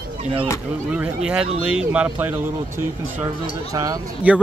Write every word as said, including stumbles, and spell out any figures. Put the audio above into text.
You know, we, we, were, we had to lead. We might have played a little too conservative at times. You're